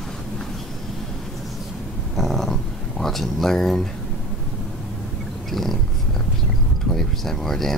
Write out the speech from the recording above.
Watch and learn. Dealing 5%, 20% more damage.